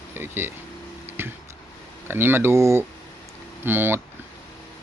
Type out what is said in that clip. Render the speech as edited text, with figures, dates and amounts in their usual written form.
โอเค คราวนี้มาดู โหมด